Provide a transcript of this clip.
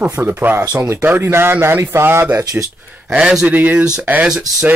For the price, only $39.95. That's just as it is, as it says.